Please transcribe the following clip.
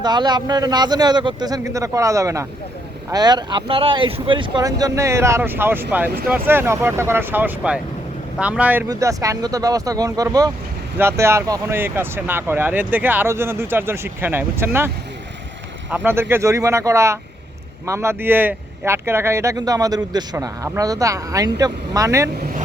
তাহলে আপনারা এটা না জেনে হয়তো করতেছেন, কিন্তু এটা করা যাবে না। আর আপনারা এই সুপারিশ করার জন্য এরা আরও সাহস পায়, বুঝতে পারছেন? অপরাধটা করার সাহস পায়। তা আমরা এর বিরুদ্ধে আজকে আইনগত ব্যবস্থা গ্রহণ করব, যাতে আর কখনো এই কাজ সে না করে। আর এর দেখে আরও যেন দু চারজন শিক্ষা নেয়, বুঝছেন না? আপনাদেরকে জরিমানা করা, মামলা দিয়ে আটকে রাখা, এটা কিন্তু আমাদের উদ্দেশ্য না। আপনারা যাতে আইনটা মানেন।